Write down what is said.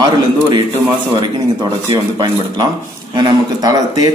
6லேருந்து ஒரு 8 மாதம் வரைக்கும் நீங்கள் தொடர்ச்சியாக வந்து பயன்படுத்தலாம். நமக்கு தலை.